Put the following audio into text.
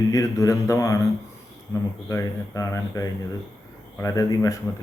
വലിയൊരു ദുരന്തമാണ് നമുക്ക് കാണാൻ കഴിഞ്ഞത്. വളരെയധികം വിഷമത്തിൽ.